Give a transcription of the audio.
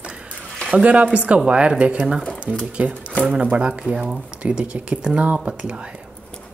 अगर आप इसका वायर देखें ना, ये देखिए थोड़ा मैंने बड़ा किया हुआ, तो ये देखिए कितना पतला है।